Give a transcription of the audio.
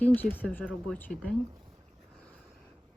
Закінчився вже робочий день.